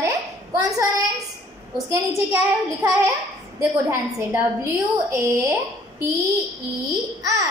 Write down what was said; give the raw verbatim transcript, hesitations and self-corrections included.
Consonants. उसके नीचे क्या है लिखा है, देखो ध्यान से, W A T E R.